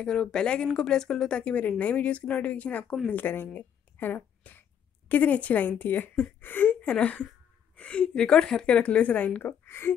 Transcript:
करो, bell icon को press कर लो ताकि मेरे नए वीडियोस के नोटिफिकेशन आपको मिलते रहेंगे, है ना। कितनी अच्छी लाइन थी ये, है ना। रिकॉर्ड करके रख लो इस लाइन को।